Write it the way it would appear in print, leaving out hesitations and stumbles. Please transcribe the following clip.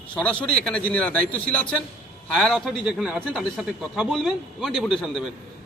সরাসরি এখানে যিনি দায়িত্বশীল আছেন, হায়ার অথরিটি যেখানে আছেন, তাদের সাথে কথা বলবেন এবং ডেপুটেশন দেবেন।